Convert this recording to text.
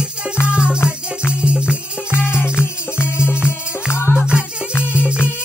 कृष्णा बजदी धीरे धीरे, ओ बजदी।